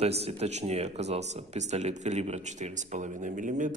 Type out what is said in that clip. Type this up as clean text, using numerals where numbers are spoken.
Тесте точнее оказался пистолет калибра 4,5 мм.